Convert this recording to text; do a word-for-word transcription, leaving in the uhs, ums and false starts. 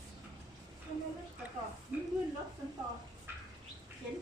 เร็วๆๆต่อต่อยื่นยื่นรถกันต่อ เห็น